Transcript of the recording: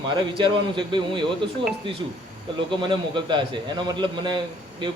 મારે વિચારવાનું છે કે ભાઈ, હું એવો તો શું હસ્તી છું કે લોકો મને મોકલતા હશે? એનો મતલબ મને બે.